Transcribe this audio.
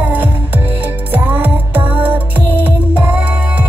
จะตอบที่ไหน